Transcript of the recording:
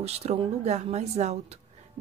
Mostrou um lugar mais alto.